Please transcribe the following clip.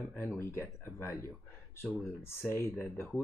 And we get a value. So we will say that the whole